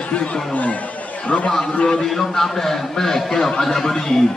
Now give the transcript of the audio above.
ที่โก ระหว่างเรือดีล่องน้ำแดงแม่แก้วอัญมณี